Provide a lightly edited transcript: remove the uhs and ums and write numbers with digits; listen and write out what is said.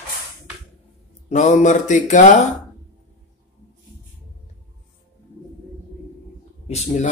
Nomor 3. Bismillah.